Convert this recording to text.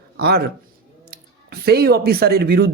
আর সেই অফিসারের বিরুদ্ধে।